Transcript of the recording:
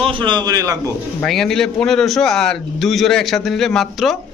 1500 টাকা করে লাগবো। ভাইঙ্গা নিলে 1500, আর দুই জোড়া একসাথে নিলে মাত্র।